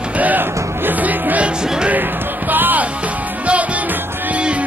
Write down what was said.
There, you secret tree. By nothing.